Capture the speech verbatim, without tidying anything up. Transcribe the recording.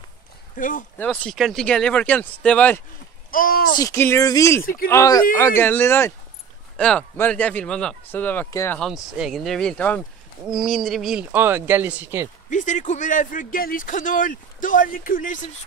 Ja. Det var sykkelen til Gally, folkens. Det var sykkelreveal av, av Gally der. Ja, bare at jeg filma den, da. Så det var ikke hans egen reveal. Det var min reveal av Gally sykkel. Hvis dere kommer her fra Gallys kanal, da er dere kule.